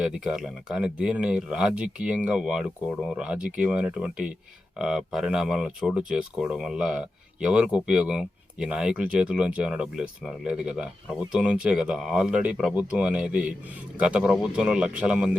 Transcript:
అధికారులైనా. కానీ దీనిని రాజకీయంగా వాడుకోవడం, రాజకీయమైనటువంటి పరిణామాలను చోటు చేసుకోవడం వల్ల ఎవరికి ఉపయోగం? ఈ నాయకుల చేతుల్లోంచి ఏమైనా డబ్బులు ఇస్తున్నారు? లేదు కదా, ప్రభుత్వం నుంచే కదా. ఆల్రెడీ ప్రభుత్వం అనేది గత ప్రభుత్వంలో లక్షల మంది.